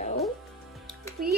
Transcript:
We